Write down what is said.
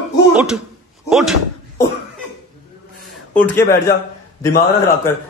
उठ उठ उठ के बैठ जा, दिमाग ना खराब कर।